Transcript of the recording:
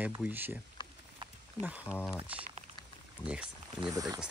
Nie bój się. No chodź. Nie chcę, nie będę go.